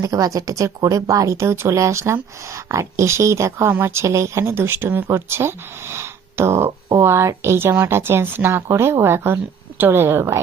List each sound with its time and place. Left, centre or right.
0.0 s speech: right
3.7 s speech: right